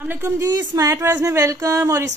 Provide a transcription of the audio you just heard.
अस्सलाम जी, smart wise में welcome. और इस